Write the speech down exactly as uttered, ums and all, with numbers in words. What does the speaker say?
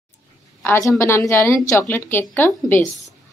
आज हम बनाने जा रहे हैं चॉकलेट केक का बेस।